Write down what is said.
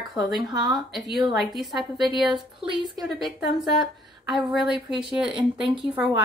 Clothing haul. If you like these type of videos, please give it a big thumbs up. I really appreciate it, and thank you for watching.